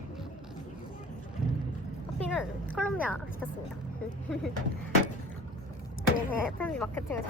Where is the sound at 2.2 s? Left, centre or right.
Centre.